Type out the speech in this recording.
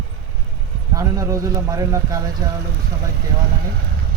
రానున్న రోజుల్లో మరెన్నో కళాశాలలు హుస్నాబాద్ తేవాలని.